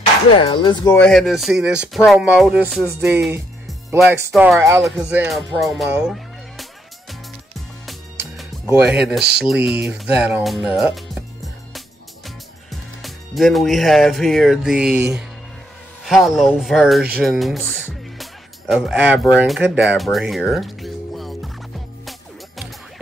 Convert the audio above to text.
Now, let's go ahead and see this promo. This is the Black Star Alakazam promo. Go ahead and sleeve that on up. Then we have here the holo versions of Abra and Kadabra here.